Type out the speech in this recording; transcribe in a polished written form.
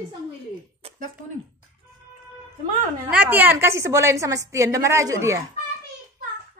Nah, Tian, kasih sebola ini sama si Tian, udah merajuk dia.